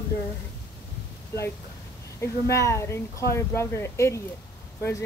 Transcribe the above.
Like, if you're mad and you call your brother an idiot, for example.